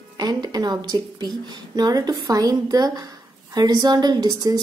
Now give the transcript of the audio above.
and an object B in order to find the horizontal distance.